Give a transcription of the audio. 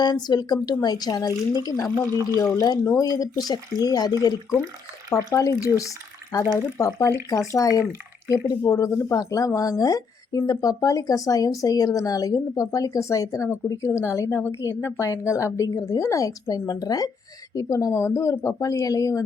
Friends, welcome to my channel. இன்றைக்கி நம்ம வீடியோவில் நோய் எதிர்ப்பு சக்தியை அதிகரிக்கும் பப்பாளி ஜூஸ், அதாவது பப்பாளி கஷாயம் எப்படி போடுறதுன்னு பார்க்கலாம் வாங்க. இந்த பப்பாளி கஷாயம் செய்கிறதுனாலையும் இந்த பப்பாளி கஷாயத்தை நம்ம குடிக்கிறதுனாலையும் நமக்கு என்ன பயன்கள் அப்படிங்கிறதையும் நான் எக்ஸ்பிளைன் பண்ணுறேன். இப்போ நம்ம வந்து ஒரு பப்பாளி இலையை